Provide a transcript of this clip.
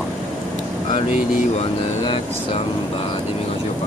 I really wanna like somebody，没关系，我把。